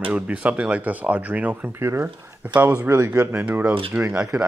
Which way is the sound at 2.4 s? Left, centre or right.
Right.